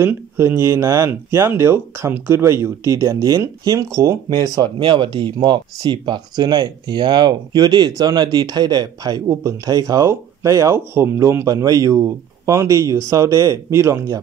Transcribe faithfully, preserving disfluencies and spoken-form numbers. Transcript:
นเฮือนเยนานยามเดียวคำกึดไว้อยู่ที่แดนดินหิมโขเมสอดเมียวดีหมอกสี่ปากซื้อในเดียวอยู่ที่เจ้าหน้าที่ไทยได้ไผ่อุปึงไทยเขาได้เอาห่มลมปันไว้อยู่ว่างดีอยู่เศร้าเด้มีรองหยับ